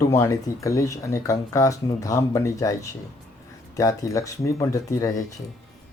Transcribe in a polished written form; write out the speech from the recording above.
વાણીથી કલેશ અને કંકાસનું ધામ બની જાય છે. ત્યાંથી લક્ષ્મી પણ જતી રહે છે.